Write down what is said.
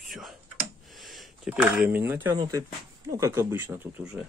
Все. Теперь ремень натянутый. Ну, как обычно, тут уже.